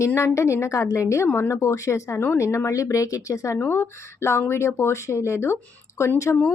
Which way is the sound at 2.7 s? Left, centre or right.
Left.